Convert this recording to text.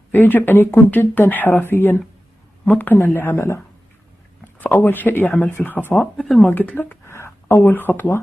فيجب أن يكون جدا حرفيا متقنا لعمله. فأول شيء يعمل في الخفاء مثل ما قلت لك، أول خطوة.